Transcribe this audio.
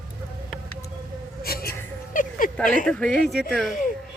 তাহলে তো হয়েই যেত।